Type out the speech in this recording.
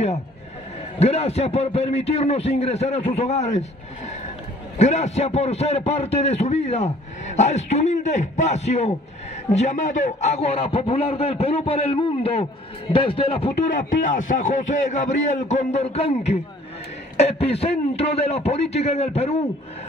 Gracias por permitirnos ingresar a sus hogares. Gracias por ser parte de su vida, a este humilde espacio llamado Ágora Popular del Perú para el Mundo, desde la futura Plaza José Gabriel Condorcanqui, epicentro de la política en el Perú.